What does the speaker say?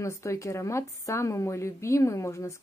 Стойкий аромат, самый мой любимый, можно сказать.